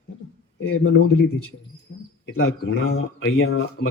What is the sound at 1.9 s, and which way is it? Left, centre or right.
Bird, left.